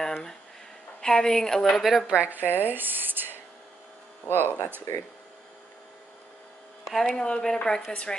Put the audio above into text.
Having a little bit of breakfast. Whoa, that's weird. Having a little bit of breakfast right